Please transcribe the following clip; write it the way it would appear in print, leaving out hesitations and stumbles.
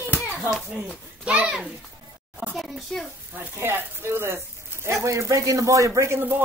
Help me. Get him! Get him, shoot. I can't do this. Hey, wait, you're breaking the ball, you're breaking the ball.